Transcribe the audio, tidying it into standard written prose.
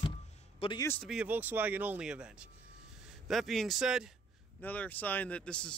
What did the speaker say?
But it used to be a Volkswagen only event. That being said, another sign that this is